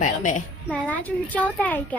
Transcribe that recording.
买了没？买啦，就是胶带。